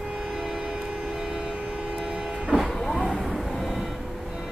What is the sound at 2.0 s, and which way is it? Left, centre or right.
Power windows, centre.